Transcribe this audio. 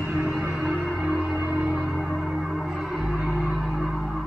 (no speech)